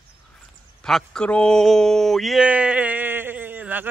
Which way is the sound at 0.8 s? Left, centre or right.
Centre.